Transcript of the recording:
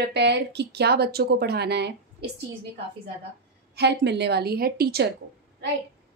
Prepare कि क्या बच्चों को पढ़ाना है, इस चीज़ में काफ़ी ज़्यादा हेल्प मिलने वाली है टीचर को, राइट।